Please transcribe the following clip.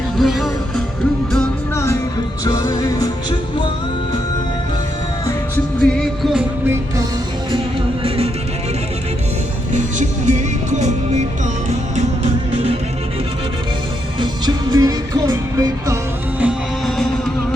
รักเรื่องข้างในกับใจ ฉันไว้ ฉันนี้คงไม่ตาย ฉันนี้คงไม่ตาย ฉันนี้คงไม่ตาย